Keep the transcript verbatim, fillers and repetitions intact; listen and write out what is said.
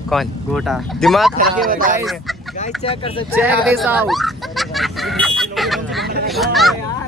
कौन? गोटा। दिमाग खराब है guys. Guys check कर सकते हो। Check this out.